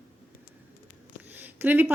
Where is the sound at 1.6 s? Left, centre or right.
Right.